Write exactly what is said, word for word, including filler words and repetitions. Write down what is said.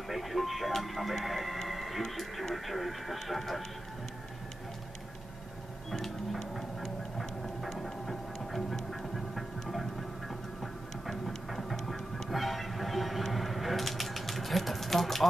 Maintenance shaft up ahead. Use it to return to the surface. Get the fuck off.